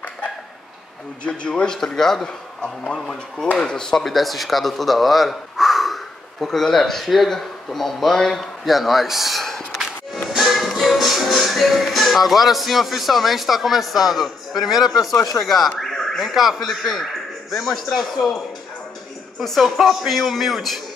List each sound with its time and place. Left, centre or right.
1.2 s a man's voice: left
1.7 s speech: centre
2.2 s speech: left
4.0 s speech: centre
6.4 s speech: centre
8.6 s speech: centre
9.4 s gasp: centre
10.3 s music: centre
15.3 s speech: centre
19.4 s speech: centre